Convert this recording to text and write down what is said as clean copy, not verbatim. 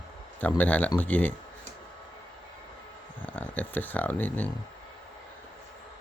จำไม่ได้ละเมื่อกี้นี้ เอฟเฟกต์ขาวนิดนึง